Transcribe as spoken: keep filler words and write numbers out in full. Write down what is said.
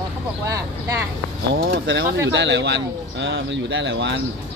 เขาบอกว่าได้ โอ้แสดงว่ามันอยู่ได้หลายวันเออมันอยู่ได้หลายวัน